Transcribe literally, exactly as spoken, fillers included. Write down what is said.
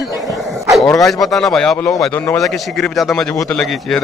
और गाइस बताना भाई आप लोग भाई दोनों में से किसकी ग्रिप ज्यादा मजबूत लगी। ये।